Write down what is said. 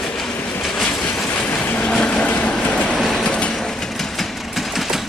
(no speech)